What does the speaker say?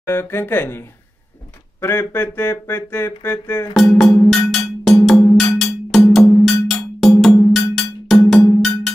Kenkeni. Pry, pyty, pyty, pyty.